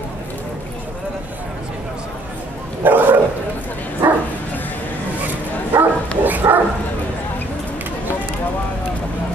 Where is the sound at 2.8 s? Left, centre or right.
Right.